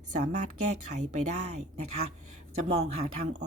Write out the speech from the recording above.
สามารถแก้ไขไปได้นะคะ จะมองหาทางอ